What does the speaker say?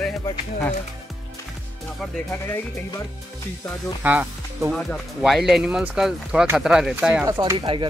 But यहाँ पर देखा गया है कि कई बार चीता जो हाँ, तो वाइल्ड एनिमल्स का थोड़ा खतरा रहता है यहाँ। Sorry tiger.